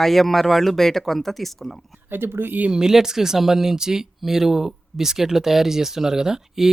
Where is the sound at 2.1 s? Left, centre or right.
Right.